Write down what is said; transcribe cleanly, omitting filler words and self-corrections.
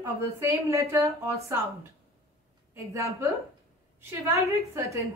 Of the same letter or sound. Example, chivalric certainty.